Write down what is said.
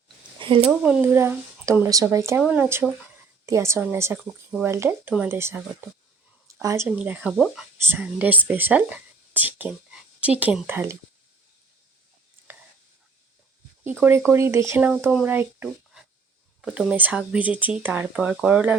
Hello বন্ধুরা, তোমরা সবাই কেমন আছো? তিয়াশা অন্বেষা কুকিং ওয়ার্ল্ডে তোমাদের স্বাগত। আজ আমি দেখাবো Sunday special chicken thali. কী করে করি দেখে নাও তোমরা একটু। প্রথমে শাক ভেজেছি, তারপর করলা।